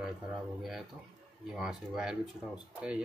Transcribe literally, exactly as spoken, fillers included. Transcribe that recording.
ख़राब हो गया है तो ये वहाँ से वायर भी छुटा हो सकता है।